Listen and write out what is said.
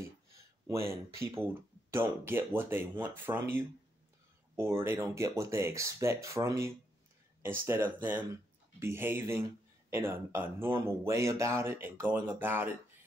When people don't get what they want from you, or they don't get what they expect from you, instead of them behaving in a normal way about it and going about it.